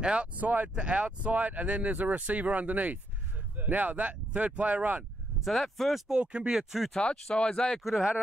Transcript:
Outside to outside, and then there's a receiver underneath. Now that third player run. So that first ball can be a two-touch. So Isaiah could have had it.